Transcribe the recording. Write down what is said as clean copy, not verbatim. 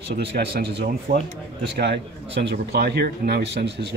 So this guy sends his own flood, this guy sends a reply here, and now he sends his